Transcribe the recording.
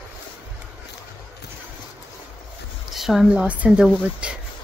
So I'm lost in the wood.